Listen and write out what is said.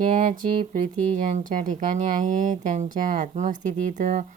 जयाची प्रीती ज्यांच्या ठिकाणी आहे त्यांच्या आत्मस्थितीत.